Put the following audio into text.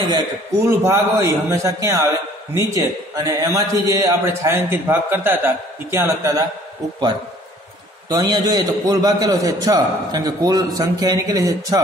ગયા કે કુલ ભાગ હોય હંમેશા ક્યાં આવે? નીચે. અને એમાંથી જે આપણે છાંયાંકિત ભાગ કરતા હતા એ ક્યાં લખતા હતા? ઉપર. તો અહીંયા જોઈએ તો કુલ ભાગ કેટલો છે? 6, કારણ કે કુલ સંખ્યા એની કેટલી છે? 6.